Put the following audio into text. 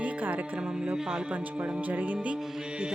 ఈ కార్యక్రమంలో పాలు పంచుకోవడం జరిగింది.